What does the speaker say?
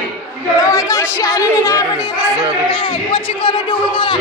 No, I got Shannon and Amberly in the same bag. What you gonna do? We're gonna.